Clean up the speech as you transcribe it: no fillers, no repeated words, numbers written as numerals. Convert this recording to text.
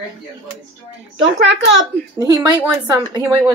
Don't crack up. He might want some. He might want.